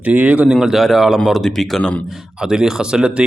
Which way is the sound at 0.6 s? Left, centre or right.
Centre.